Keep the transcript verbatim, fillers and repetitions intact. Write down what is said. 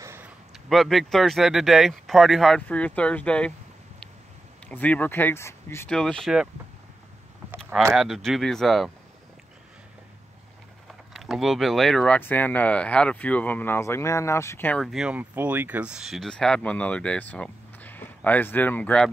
But big Thursday today. Party hard for your Thursday. Zebra cakes, you steal the shit. I had to do these uh, a little bit later. Roxanne uh, had a few of them, and I was like, man, now she can't review them fully because she just had one the other day. So I just did them, grabbed.